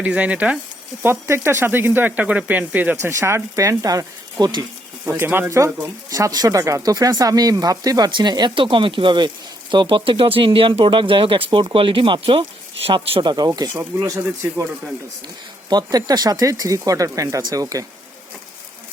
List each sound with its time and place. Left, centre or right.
0.0 s speech: centre
1.0 s speech: right
3.0 s speech: right
5.0 s speech: right
5.5 s speech: right
8.1 s speech: right
12.9 s speech: right
14.0 s speech: right
15.7 s speech: right